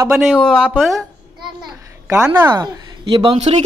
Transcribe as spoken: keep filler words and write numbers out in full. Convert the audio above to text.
बने हो आप? काना। काना। ये बांसुरी।